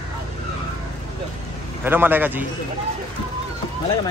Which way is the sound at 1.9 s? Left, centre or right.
Centre.